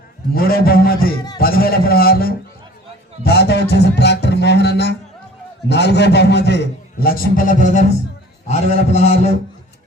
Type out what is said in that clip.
మూడో బహుమతి 10,016, దాత వచ్చేసి ట్రాక్టర్ మోహన్ అన్న. నాలుగో బహుమతి లక్ష్మీపల్ల బ్రదర్స్ 6,016.